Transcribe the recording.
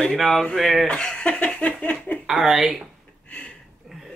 You know what I'm saying? All right.